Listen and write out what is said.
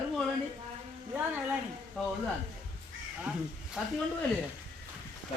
இளநீ. இதுதான் இளநீ. ஓ, இதுதான். கத்தி கொண்டு போயிலையே.